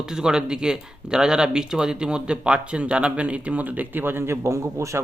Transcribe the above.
ছত্তিশগড়ের দিকে। যারা যারা বৃষ্টিপাত ইতিমধ্যে পাচ্ছেন জানাবেন। ইতিমধ্যে দেখতেই পাচ্ছেন যে বঙ্গোপসাগর।